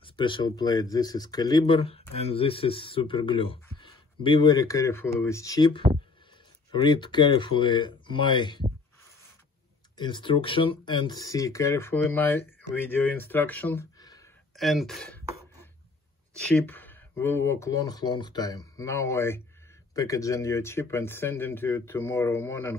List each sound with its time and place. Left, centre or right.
0.0 s speech: centre
9.9 s speech: centre
14.6 s speech: centre
16.4 s speech: centre